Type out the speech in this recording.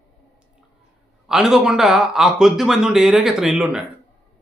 అనుకోకుండా ఆ కొద్ది మంది ఉండే ఏరియాకి ఇతను వెళ్ళున్నాడు.